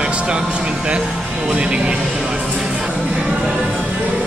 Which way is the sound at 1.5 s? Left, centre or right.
Right.